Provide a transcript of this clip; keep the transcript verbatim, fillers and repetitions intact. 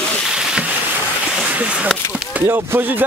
Yo, push it down.